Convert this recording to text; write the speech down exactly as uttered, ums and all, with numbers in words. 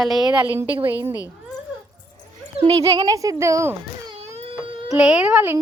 లేదు, వాళ్ళ ఇంటికి పోయింది. నిజంగానే సిద్ధు, లేదు వాళ్ళ.